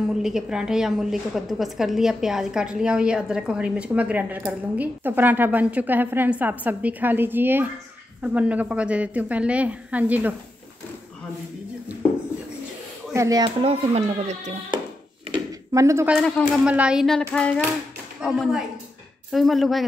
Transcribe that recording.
मूली के परांठे या मूली को कद्दूकस कर लिया, प्याज काट लिया और ये अदरक और हरी मिर्च को मैं ग्राइंडर कर लूँगी। तो परांठा बन चुका है फ्रेंड्स, आप सब भी खा लीजिए। और मन्नू को पका दे देती हूँ पहले। हाँ जी लो, हाँ जी दीजिए, पहले आप लो फिर मन्नू को देती हूँ। मन्नू तो कहते ना खाऊंगा, मलाई ना खाएगा। और मन्नू तो भी मल्लू भाई।